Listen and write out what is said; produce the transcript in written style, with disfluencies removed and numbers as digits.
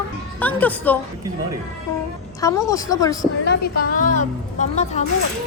당겼어. 웃기지 마리. 어, 다 먹었어 벌써. 말라비가 맘마 다 먹었어.